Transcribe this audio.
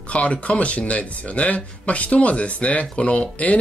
変わるかもしれないですよね。まあ、ひとまずですね、この